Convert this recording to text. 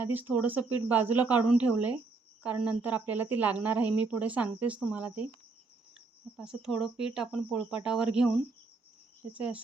आधीच थोडंसं पीठ बाजूला काढून ठेवलं आहे, कारण नंतर आपल्याला ते लागणार आहे, मी पुढे सांगतेच तुम्हाला ते. असं थोडं पीठ आपण पोळपाटावर घेऊन त्याचे असं.